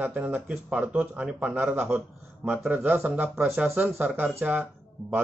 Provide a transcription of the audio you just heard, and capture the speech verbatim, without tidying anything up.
नात्याने नक्कीच पाळतोच आणि पाळणारच आहोत. मात्र जर समजा प्रशासन सरकारच्या.